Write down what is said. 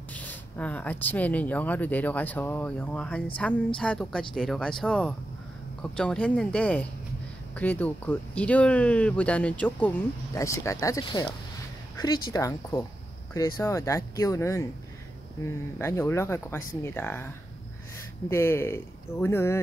아침에는 영하로 내려가서 영하 한 3, 4도까지 내려가서 걱정을 했는데 그래도 그 일요일보다는 조금 날씨가 따뜻해요. 흐리지도 않고 그래서 낮 기온은 많이 올라갈 것 같습니다. 근데 오늘